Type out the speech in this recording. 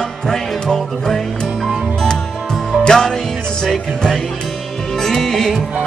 I'm praying for the rain. Gotta ease this aching pain.